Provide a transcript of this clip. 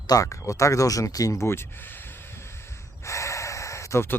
Так, отак должен кінь бути. Тобто.